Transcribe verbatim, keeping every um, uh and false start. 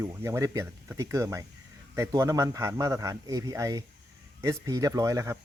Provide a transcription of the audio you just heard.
อยู่ยังไม่ได้เปลี่ยนสติกเกอร์ใหม่ แต่ตัวน้ำมันผ่านมาตรฐาน API S P เรียบร้อยแล้วครับ